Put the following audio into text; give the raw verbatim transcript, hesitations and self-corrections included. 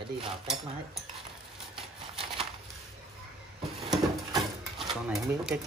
Đi vào test máy. Con này không biết cái.